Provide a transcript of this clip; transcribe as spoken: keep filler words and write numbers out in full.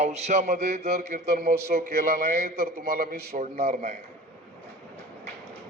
औशामध्ये जर कीर्तन महोत्सव केला नाही तर तुम्हाला मी सोडणार नाही.